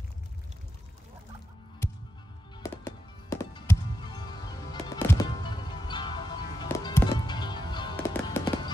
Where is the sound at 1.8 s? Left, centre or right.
Centre.